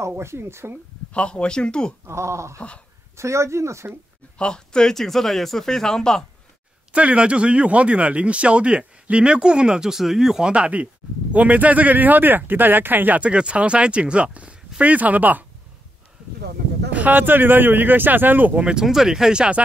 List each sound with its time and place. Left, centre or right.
0.2 s speech: right
1.1 s speech: left
2.0 s speech: right
4.4 s speech: centre
6.9 s speech: right; by 10.5 s centre
10.5 s speech: right
13.2 s speech: right
16.9 s speech: right
18.5 s speech: centre
18.9 s speech: centre